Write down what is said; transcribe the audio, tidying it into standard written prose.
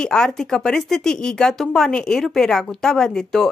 ಆರ್ಥಿಕ ಪರಿಸ್ಥಿತಿ ಈಗ ತುಂಬಾನೇ ಏರುಪೇರಾಗುತ್ತಾ ಬಂದಿತ್ತು.